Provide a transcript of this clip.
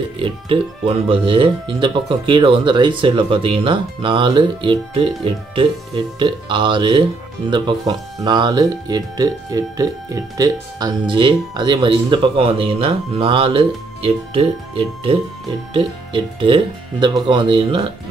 8 9. இந்த பக்கம் கீழே வந்து ரைட் சைடில் பார்த்தீங்கன்னா 4 8 8 8 6. இந்த பக்கம் 4 8 8 8 5. அதே மாதிரி இந்த பக்கம் வந்தீங்கன்னா 4 8 8 8 8. இந்த பக்கம் வந்தீங்கன்னா